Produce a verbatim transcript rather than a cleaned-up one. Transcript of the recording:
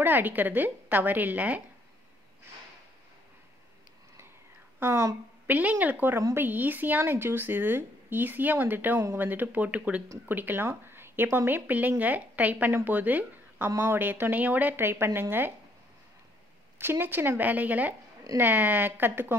அடிக்கிறது தவறில்லை. பிள்ளைங்களுக்கும் ரொம்ப ஈஸியான ஜூஸ் இது. ஈஸியாக வந்துட்டு அவங்க வந்துட்டு போட்டு குடி குடிக்கலாம். எப்போவுமே பிள்ளைங்க ட்ரை பண்ணும்போது அம்மாவுடைய துணையோடு ட்ரை பண்ணுங்கள். சின்ன சின்ன வேலைகளை கற்றுக்கோங்க.